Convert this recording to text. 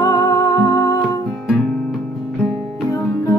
You'll